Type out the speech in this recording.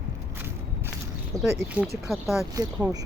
Bu da ikinci kattaki komşu.